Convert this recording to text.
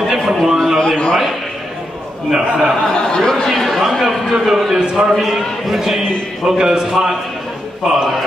Different one, are they right? No, no. Ryoji Rangakutoko is Haruhi Fujioka's hot father.